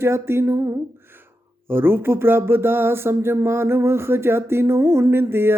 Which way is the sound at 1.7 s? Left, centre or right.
Right.